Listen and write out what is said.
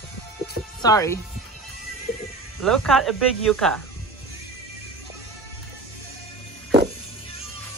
Sorry. Look at a big yucca.